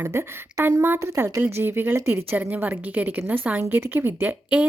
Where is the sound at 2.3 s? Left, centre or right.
Right.